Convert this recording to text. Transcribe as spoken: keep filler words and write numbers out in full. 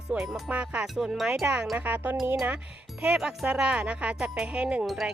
สวยมากๆค่ะ ส่วนไม้ด่างนะคะต้นนี้นะ เทพอักษรานะคะ จัดไปให้หนึ่งราย